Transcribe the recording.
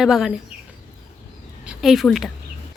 বাগানে এই ফুলটা।